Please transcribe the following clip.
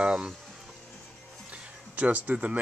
Just did the